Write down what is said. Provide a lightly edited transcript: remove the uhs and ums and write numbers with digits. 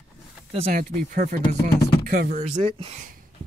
Doesn't have to be perfect as long as it covers it.